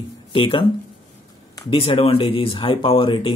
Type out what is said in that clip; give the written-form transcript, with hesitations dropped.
taken. Disadvantage is high power rating.